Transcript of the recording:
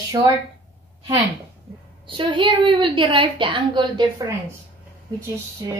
Short hand. So here we will derive the angle difference, which is